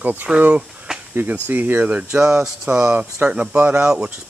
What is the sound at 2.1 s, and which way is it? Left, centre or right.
Speech, centre.